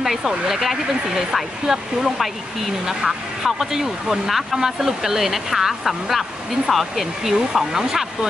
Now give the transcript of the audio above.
ไดโซหรืออะไรก็ได้ที่เป็นสีใสๆเคลือบคิ้วลงไปอีกทีนึงนะคะเขาก็จะอยู่ทนนะเอามาสรุปกันเลยนะคะสำหรับดินสอเขียนคิ้วของน้องฉัตรตัว